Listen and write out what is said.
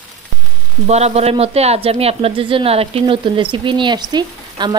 বরাবরের মতো আজ আমি আপনাদের জন্য আরেকটি নতুন রেসিপি নিয়ে আসছি। আমার।